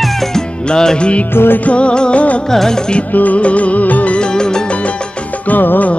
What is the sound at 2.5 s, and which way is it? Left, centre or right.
Music, centre.